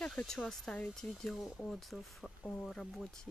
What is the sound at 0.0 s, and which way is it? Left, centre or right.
Speech, centre.